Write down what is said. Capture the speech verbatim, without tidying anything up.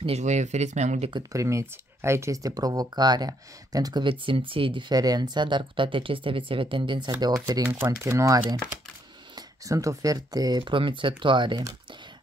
Deci voi oferiți mai mult decât primiți. Aici este provocarea, pentru că veți simți diferența, dar cu toate acestea veți avea tendința de a oferi în continuare. Sunt oferte promițătoare.